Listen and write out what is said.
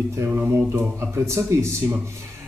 È una moto apprezzatissima.